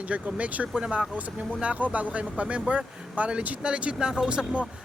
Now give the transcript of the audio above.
Ko. Make sure po na makakausap niyo muna ako bago kayo magpa-member para legit na legit na ang kausap mo.